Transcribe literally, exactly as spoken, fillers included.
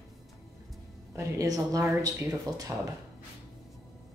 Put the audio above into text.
But it is a large, beautiful tub.